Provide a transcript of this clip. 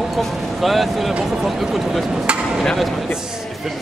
Kommt, war jetzt so eine Woche vom Ökotourismus. Ja, ich finde.